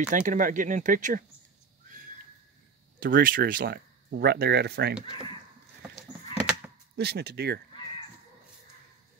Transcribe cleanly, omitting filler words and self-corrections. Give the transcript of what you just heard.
You thinking about getting in picture? The rooster is like right there out of frame. Listening to deer.